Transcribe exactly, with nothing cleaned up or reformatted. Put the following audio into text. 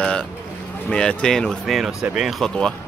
مئتين واثنين وسبعين خطوة.